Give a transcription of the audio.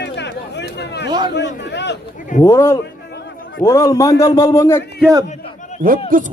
O'rol Mangal polvonga kelib ho'kiz.